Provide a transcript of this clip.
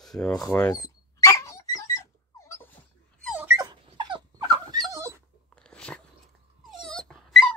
Все, хватит.